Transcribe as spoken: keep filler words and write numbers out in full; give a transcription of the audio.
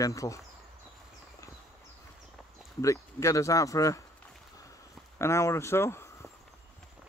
Gentle. But it get us out for a, an hour or so.